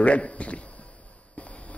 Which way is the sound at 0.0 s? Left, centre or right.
Left.